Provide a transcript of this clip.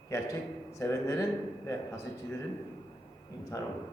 Gerçek sevenlerin ve hasetçilerin imtihanı olur.